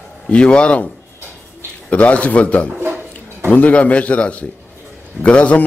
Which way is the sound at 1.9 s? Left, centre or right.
Left.